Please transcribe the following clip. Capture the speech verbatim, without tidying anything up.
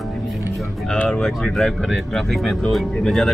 और वो actually drive कर रहे हैं ट्रैफिक में, तो मैं ज़्यादा।